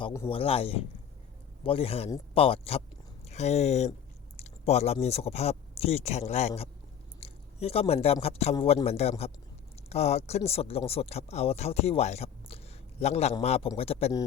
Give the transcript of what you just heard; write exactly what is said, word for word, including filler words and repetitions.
ของหัวไหล่ บริหารปอดครับ ให้ ปอดเรามีสุขภาพที่แข็งแรงครับ นี่ก็เหมือนเดิมครับทำวนเหมือนเดิมครับ ก็ขึ้นสุดลงสุดครับ เอาเท่าที่ไหวครับ หลังๆมาผมก็จะเป็น